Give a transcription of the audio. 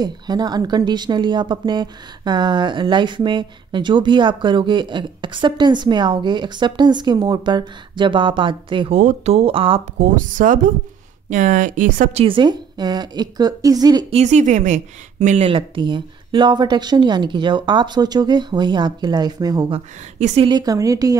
है ना। अनकंडीशनली आप अपने लाइफ में जो भी आप करोगे, एक्सेप्टेंस में आओगे। एक्सेप्टेंस के मोड पर जब आप आते हो तो आपको सब ये सब चीज़ें एक इजी वे में मिलने लगती हैं। Law of attraction यानी कि जब आप सोचोगे वही आपकी लाइफ में होगा। इसीलिए कम्युनिटी।